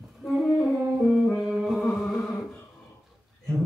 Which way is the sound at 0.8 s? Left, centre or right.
Centre.